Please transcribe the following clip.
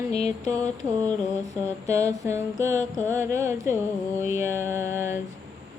તો થોડો સતસંગ કરજો યાજ.